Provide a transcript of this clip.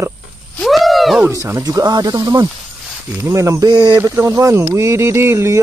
Wow, di sana juga ada teman-teman. Ini mainan bebek teman-teman. Widih, lihat.